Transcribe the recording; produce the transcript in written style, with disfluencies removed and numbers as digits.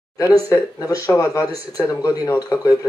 Danas se navršava 27 godina od kako je pred